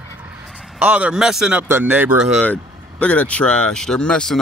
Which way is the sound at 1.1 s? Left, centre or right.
Centre.